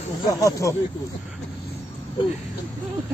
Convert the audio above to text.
Rahat ol.